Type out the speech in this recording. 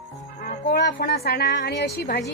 कोवळा फणस आणा आणि अशी भाजी.